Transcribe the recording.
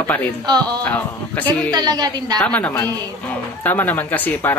Pa rin. Oo. Oo. Kasi Ganun talaga tindahan. Tama naman. Eh. Tama naman kasi para